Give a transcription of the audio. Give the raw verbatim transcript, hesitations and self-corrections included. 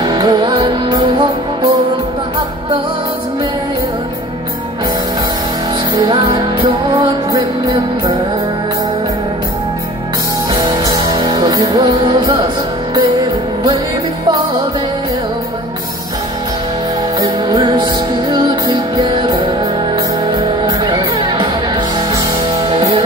Oh, I know all about those men. Still I don't remember. 'Cause it was us then way before them, and we're still together. And